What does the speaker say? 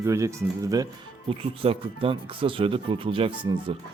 göreceksinizdir ve bu tutsaklıktan kısa sürede kurtulacaksınızdır.